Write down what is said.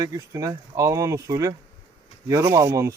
Üstüne Alman usulü, yarım Alman usulü.